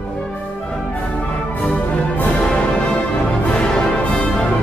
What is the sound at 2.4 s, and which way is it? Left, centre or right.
Music, left.